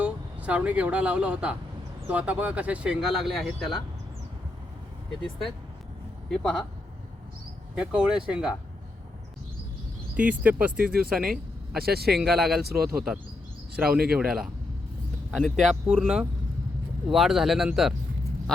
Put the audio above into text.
श्रावणी घेवडा लावला होता तो आता बघा कशा शेंगा लागल्या आहेत त्याला. हे दिसत आहेत, हे पहा, ह्या कवळ्या शेंगा 30 ते 35 दिवसाने अशा शेंगा लागायला सुरुवात होतात श्रावणी घेवड्याला आणि त्या पूर्ण वाढ झाल्यानंतर.